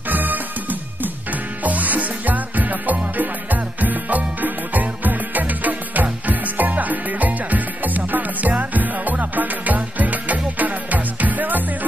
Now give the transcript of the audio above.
Voy a enseñar la forma de bailar un bajo muy moderno y que les va a gustar. Izquierda, derecha, se empieza a balancear, ahora para adelante y luego para atrás. Levanten.